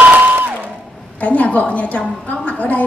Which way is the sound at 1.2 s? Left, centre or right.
Left.